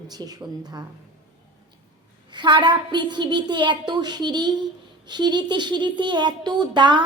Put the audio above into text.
সন্ধ্যা। সারা পৃথিবীতে এত সিঁড়ি, সিঁড়িতে সিঁড়িতে এত দাম।